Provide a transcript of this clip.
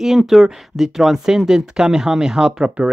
enter the Transcendent Kamehameha.